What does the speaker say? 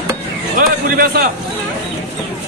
ওই বুড়ি বেচা।